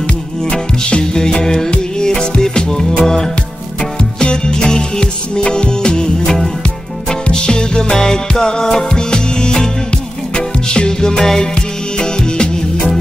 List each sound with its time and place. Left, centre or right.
0.8 s music: left
6.2 s music: centre
7.2 s music: centre